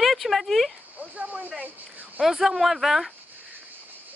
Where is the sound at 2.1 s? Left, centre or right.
Centre.